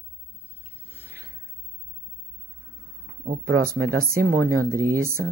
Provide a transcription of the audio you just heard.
O próximo é da Simone Andrissa.